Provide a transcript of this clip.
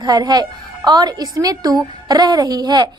घर है और इसमें तू रह रही है।